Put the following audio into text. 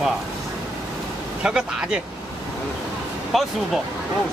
啊，挑个大的，包熟不？